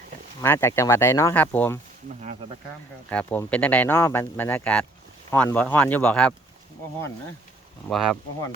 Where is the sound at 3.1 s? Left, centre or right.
Centre.